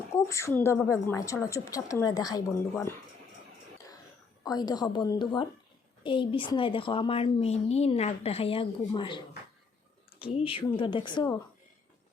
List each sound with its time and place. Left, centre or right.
0.1 s a woman's voice: centre
4.4 s a woman's voice: centre